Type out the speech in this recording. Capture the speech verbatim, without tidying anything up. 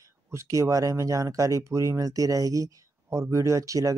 उसके बारे में जानकारी पूरी मिलती रहेगी। और वीडियो अच्छी लगे।